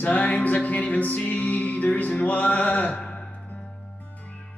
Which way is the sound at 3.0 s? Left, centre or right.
Centre.